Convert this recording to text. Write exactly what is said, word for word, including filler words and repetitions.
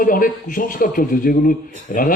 অনেক কুসংস্কার চলছে যেগুলো রাধা।